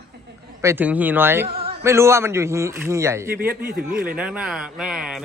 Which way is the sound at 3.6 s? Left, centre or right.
Right.